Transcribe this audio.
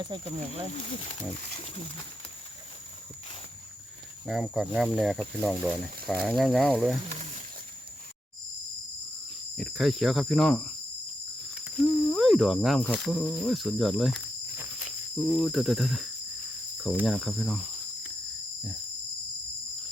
ใส่จมูกเลย งามกอดงามแน่ครับพี่น้องดอกนี่ขายาวๆเลย เห็ดไข่เขียวครับพี่น้อง โอ้ยดอกงามครับโอ้ยสุดยอดเลย อู้แต่ เขายากครับพี่น้อง